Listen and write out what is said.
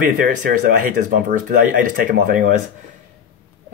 Being serious though, I hate those bumpers, but I just take them off anyways.